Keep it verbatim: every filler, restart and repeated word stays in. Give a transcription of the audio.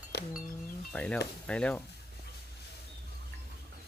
ไปแล้วไปแล้ว